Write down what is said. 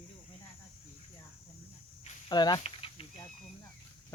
ลูกไม่ได้ก็ฉีดยาคุมแล้ว อะไรนะ ฉีดยาคุมแล้ว